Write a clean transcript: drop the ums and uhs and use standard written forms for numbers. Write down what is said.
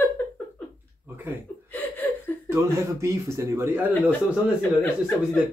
Okay. Don't have a beef with anybody. I don't know. So sometimes, you know, it's just obviously that.